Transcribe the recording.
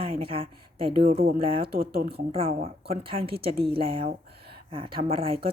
นะคะ แต่โดยรวมแล้วตัวตนของเราค่อนข้างที่จะดีแล้ว ทำอะไรก็